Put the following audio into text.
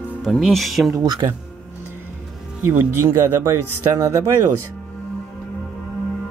Поменьше, чем двушка. И вот деньга добавится-то она добавилась.